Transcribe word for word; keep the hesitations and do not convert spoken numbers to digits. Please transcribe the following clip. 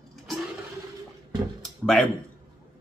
Bible.